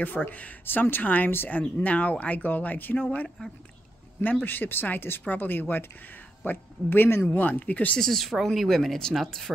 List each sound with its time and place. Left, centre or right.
0.0 s speech: left
4.2 s speech: left
8.0 s speech: centre